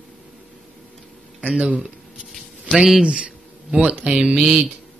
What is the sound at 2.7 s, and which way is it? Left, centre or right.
Speech, centre.